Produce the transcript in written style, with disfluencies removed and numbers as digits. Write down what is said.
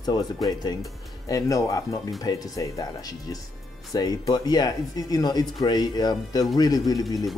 It's always a great thing. And no, I've not been paid to say that, I should just say. But yeah, it's, you know, it's great. They're really, really, really